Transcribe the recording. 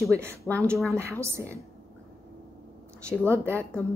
She would lounge around the house in. She loved that the